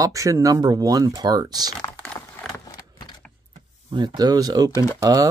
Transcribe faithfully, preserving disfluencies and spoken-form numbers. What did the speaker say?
Option number one parts. Get those opened up.